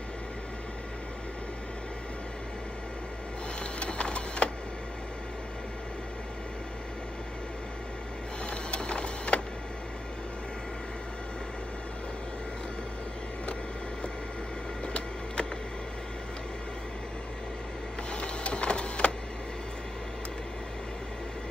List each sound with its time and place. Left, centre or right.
3.8 s printer: left
8.5 s printer: left
14.9 s a sound: left
18.1 s printer: left